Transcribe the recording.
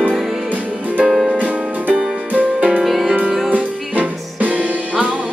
Get your kicks on.